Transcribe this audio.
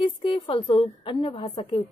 इसके फलस्वरूप अन्य भाषा के।